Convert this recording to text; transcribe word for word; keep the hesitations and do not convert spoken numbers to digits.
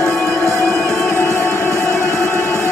(no speech)